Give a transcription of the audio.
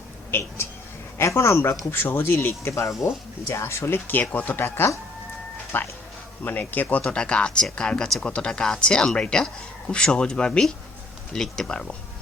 8। এখন আমরা খুব সহজেই লিখতে পারবো যে আসলে কে কত টাকা পায়, মানে কে কত টাকা আছে, কার কাছে কত টাকা আছে, আমরা এটা খুব সহজভাবেই লিখতে পারবো।